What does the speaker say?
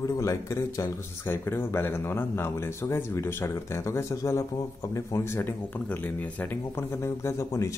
Video को like करें, channel को सब्सक्राइब करें और बेल आइकन दबाना ना भूलें। So guys video start करते हैं। तो गाइस सबसे पहले आपको अपने फोन की सेटिंग ओपन कर लेनी है। सेटिंग ओपन करने के बाद आपको नीचे